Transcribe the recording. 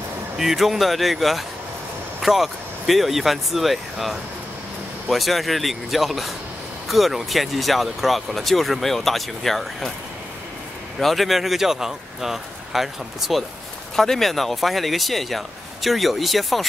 雨中的这个 Krakow 别有一番滋味啊！我算是领教了各种天气下的 Krakow 了，就是没有大晴天儿。然后这边是个教堂啊，还是很不错的。它这边呢，我发现了一个现象，就是有一些放。